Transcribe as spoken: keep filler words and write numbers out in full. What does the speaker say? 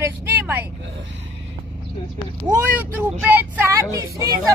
Snimaj! Ujutru u pet sati svi za